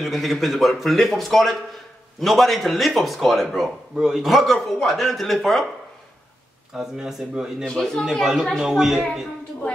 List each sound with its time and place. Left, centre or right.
0.0 s a man's voice: centre
3.9 s speech: centre
4.2 s a man's voice: centre
6.7 s speech: centre
7.6 s speech: centre
8.0 s speech: centre